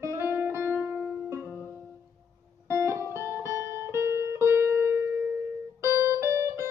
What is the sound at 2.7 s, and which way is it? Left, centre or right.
Music, right.